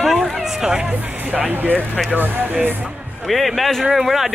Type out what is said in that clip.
Sorry. Nah, you good? How you doing? Yeah. We ain't measuring. We're not.